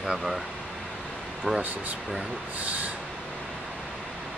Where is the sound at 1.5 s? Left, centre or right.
Right.